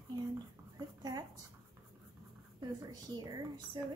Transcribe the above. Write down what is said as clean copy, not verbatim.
And put that over here so